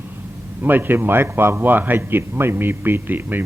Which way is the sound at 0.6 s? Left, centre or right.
Right.